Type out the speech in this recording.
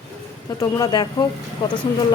তো তোমরা দেখো কত সুন্দর।